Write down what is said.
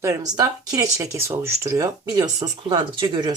Kireç lekesi oluşturuyor. Biliyorsunuz, kullandıkça görüyorsunuz.